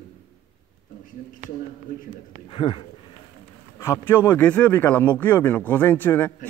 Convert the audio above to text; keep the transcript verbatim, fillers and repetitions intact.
あの非常に貴重なご意見だったということを。発表も月曜日から木曜日の午前中ね。はい。